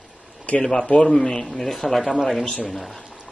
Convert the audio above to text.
Que el vapor me deja la cámara que no se ve nada.